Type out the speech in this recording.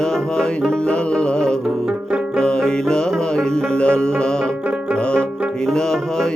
ইল্লাল্লাহু, লা ইলাহা ইল্লাল্লাহ, লা ইলাহা।